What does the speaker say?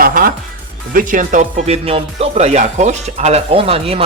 Wycięta odpowiednio, dobra jakość, ale ona nie ma.